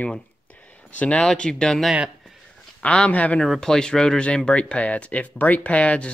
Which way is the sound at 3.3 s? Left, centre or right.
Centre.